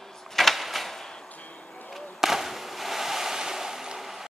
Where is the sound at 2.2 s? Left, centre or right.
Centre.